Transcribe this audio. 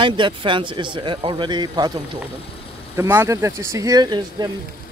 That fence is already part of Jordan. The mountain that you see here is the